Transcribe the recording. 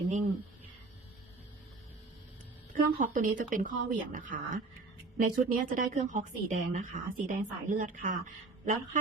นิ่ง เครื่องฮอกตัวนี้จะเป็นข้อเหวี่ยงนะคะ ในชุดนี้จะได้เครื่องฮอกสีแดงนะคะ สีแดงสายเลือดค่ะ แล้วค่า